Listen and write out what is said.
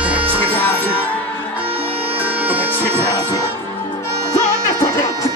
Twende.